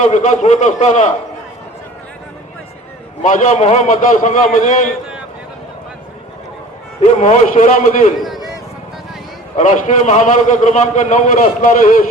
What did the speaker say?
विकास होत असताना माझ्या मोहोळ मतदारसंघामधील हे मोहोळ शहरामधील राष्ट्रीय महामार्ग क्रमांक 9 वर असणारे हे.